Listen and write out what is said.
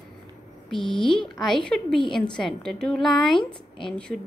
P, I should be in center two lines, N should